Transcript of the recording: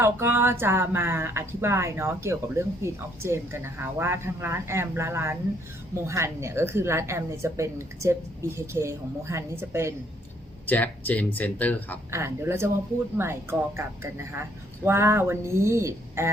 เราก็จะมาอธิบายเนาะเกี่ยวกับเรื่อง Queen of Gem กันนะคะ ว่าทางร้านแอมและร้านโมฮันเนี่ยก็คือร้านแอมเนี่ยจะเป็นเจฟ BKK ของโมฮันนี่จะเป็น แจ๊บเจมเซ็นเตอร์ครับ เดี๋ยวเราจะมาพูดใหม่กอกลับกันนะคะ ว่าวันนี้แอ